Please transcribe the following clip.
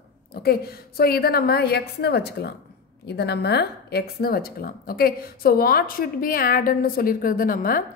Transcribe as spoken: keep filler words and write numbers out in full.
Okay, so இதை நம்ம எக்ஸ்னு வச்சுக்கலாம். இதை நம்ம எக்ஸ்னு வச்சுக்கலாம். Okay, so what should be ஆடட்னு சொல்லியிருக்கிறது நம்ம.